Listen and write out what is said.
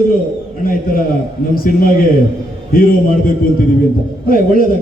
ಅಣ್ಣ, ಈ ಥರ ನಮ್ಮ ಸಿನಿಮಾಗೆ ಹೀರೋ ಮಾಡಬೇಕು ಅಂತಿದೀವಿ ಅಂತ. ಒಳ್ಳೇದಾಗಲಿ.